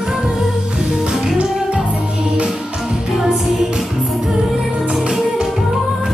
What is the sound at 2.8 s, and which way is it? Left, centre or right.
Music, centre.